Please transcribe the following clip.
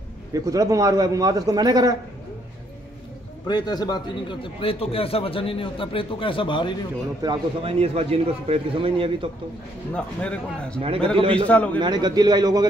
ये खुद थोड़ा बीमार हुआ है, बीमार तो इसको मैंने करा है। प्रेत ऐसे बात ही नहीं करते, प्रेतों का ऐसा वचन ही नहीं होता, प्रेतों का ऐसा भार ही नहीं होता। चलो फिर आपको समझ नहीं है इस बात, जिनको प्रेत की समझ नहीं है अभी तक तो। ना मेरे को ना, मैंने मेरे को 20 साल हो गए। मैंने गद्दी लगाई लोगों के।